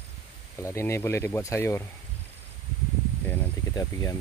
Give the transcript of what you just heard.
Keladi ini boleh dibuat sayur. Oke, nanti kita pergi ambil.